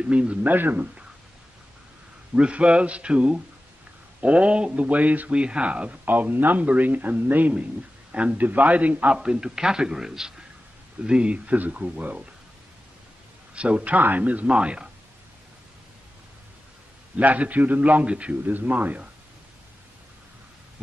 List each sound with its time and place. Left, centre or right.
0.0 s speech: right
2.3 s a man's voice: centre
13.6 s speech: right
17.2 s speech: right